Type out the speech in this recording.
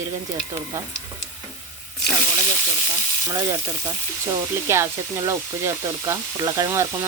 ജീരകം ചേർത്ത് കൊടുക്കാം. സവോള ചേർത്ത് കൊടുക്കാം. മുളക് ചേർത്ത് കൊടുക്കാം. ചോറിലേക്ക് ആവശ്യത്തിനുള്ള ഉപ്പ് ചേർത്ത് കൊടുക്കാം. ഉരുളക്കിഴങ്ങ് വറുക്കുമ്പോൾ.